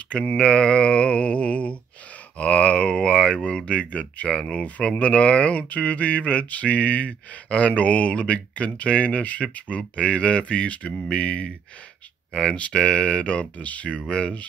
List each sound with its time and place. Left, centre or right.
0.1 s speech: left
0.5 s mantra: centre
2.3 s speech: left
12.5 s speech: left